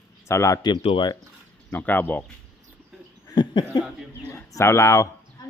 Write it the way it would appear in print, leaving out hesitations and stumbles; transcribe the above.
สาวลาวเตรียมตัวไว้ น้องก้าวบอก สาวลาว